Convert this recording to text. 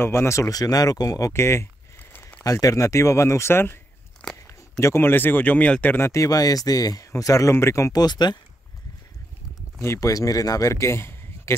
Van a solucionar o qué alternativa van a usar. Yo, como les digo, mi alternativa es de usar lombricomposta. Y pues miren, a ver qué.